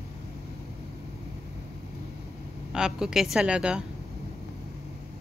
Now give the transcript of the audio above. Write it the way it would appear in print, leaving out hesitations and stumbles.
आपको कैसा लगा?